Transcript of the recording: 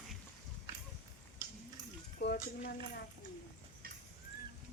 కోతుల మంద.